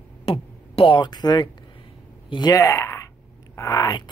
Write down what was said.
Boxing. Yeah. Alright.